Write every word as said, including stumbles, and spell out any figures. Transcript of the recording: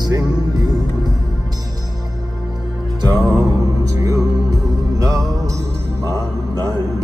You? Don't you know my name?